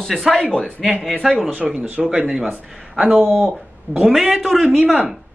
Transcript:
そして最後ですね、最後の商品の紹介になります。5メートル未満。